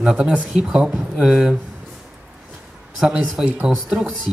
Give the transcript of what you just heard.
Natomiast hip-hop w samej swojej konstrukcji.